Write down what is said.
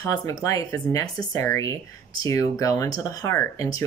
Cosmic life is necessary to go into the heart and to